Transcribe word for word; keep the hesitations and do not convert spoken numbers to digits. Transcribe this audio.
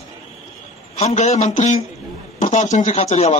हम गए मंत्री प्रताप सिंह जी खाचरियावास।